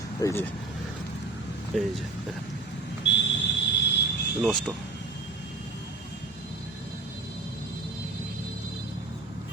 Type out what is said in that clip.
এই যে, এই যে নষ্ট।